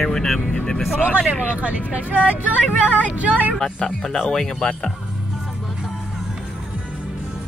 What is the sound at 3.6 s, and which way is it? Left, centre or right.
Speech, centre.